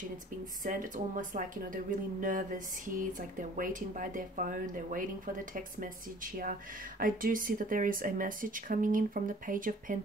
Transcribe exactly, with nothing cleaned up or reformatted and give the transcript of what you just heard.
It's been sent. It's almost like, you know, they're really nervous here. It's like they're waiting by their phone. They're waiting for the text message here. I do see that there is a message coming in from the Page of Pentacles.